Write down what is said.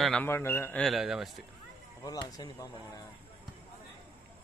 நம்ம இல்லை, இதான் ஃபஸ்ட்டு. அப்புறம் அந்த சைடு நிற்பான் பாருங்களேன்.